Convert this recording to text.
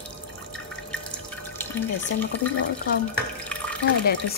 Để xem nó có bị lỗi không. Cái này để từ.